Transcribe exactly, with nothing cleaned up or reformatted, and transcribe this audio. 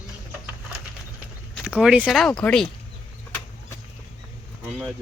ઘોડી ચડાવો, ઘોડી.